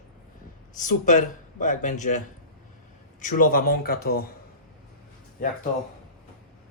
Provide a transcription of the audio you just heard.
Super, bo jak będzie ciulowa mąka, to jak to